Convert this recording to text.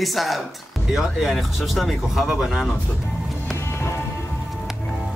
Peace out. אני חושב שאתה מכוכב הבננות.